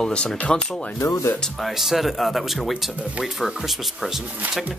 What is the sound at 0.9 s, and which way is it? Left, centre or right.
Speech, left.